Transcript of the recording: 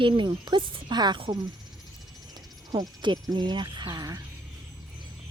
ที่ 1 พฤษภาคม 67 นี้นะคะ